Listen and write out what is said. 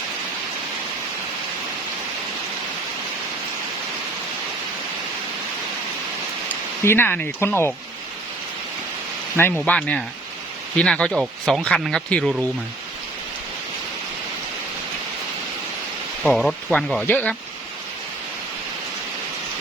ปีหน้านี่คนออก ในหมู่บ้านเนี่ย ปีหน้าเขาจะออกสองคันนะครับ ที่รู้ๆมา ก็รถทุกวันก็เยอะครับ